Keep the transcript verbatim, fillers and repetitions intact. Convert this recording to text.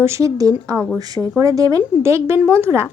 দিন অবশ্যই করে দেবেন। দেখবেন বন্ধুরা।